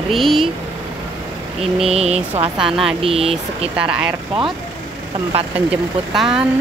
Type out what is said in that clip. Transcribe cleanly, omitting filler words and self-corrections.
Ini suasana di sekitar airport, tempat penjemputan.